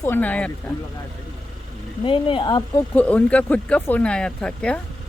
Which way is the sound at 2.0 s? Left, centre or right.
Left.